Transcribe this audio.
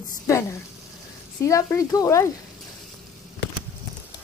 Spinner. See that? Pretty cool, right?